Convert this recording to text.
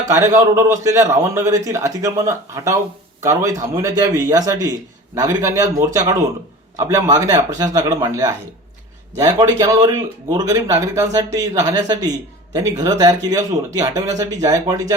कारेगाव रोडवर वसलेल्या रावणनगर येथील अतिक्रमण हटाव कारवाई थांबवण्यात यावी यासाठी नागरिकांनी आज मोर्चा काढून आपल्या मागण्या प्रशासनाकडे मांडल्या आहे. जायकवाडी कॅनलवरील गोरगरीब नागरिकांसाठी राहण्यासाठी त्यांनी घरं तयार केली असून ती हटवण्यासाठी जायकवाडीच्या.